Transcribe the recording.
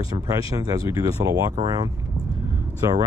First impressions as we do this little walk around. So right